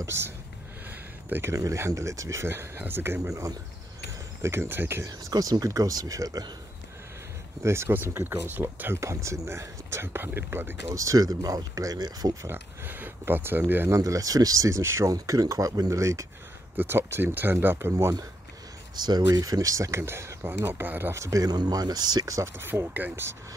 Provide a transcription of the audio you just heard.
They couldn't really handle it, to be fair, as the game went on. They couldn't take it. Scored some good goals, to be fair, though. They scored some good goals, a lot of toe punts in there. Toe punted bloody goals. Two of them, I was blaming at fault for that. But yeah, nonetheless, finished the season strong. Couldn't quite win the league. The top team turned up and won. So we finished second, but not bad after being on -6 after 4 games.